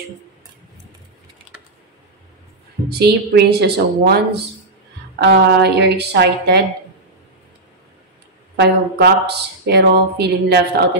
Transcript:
See, Princess of Wands. You're excited. Five of Cups, pero feeling left out.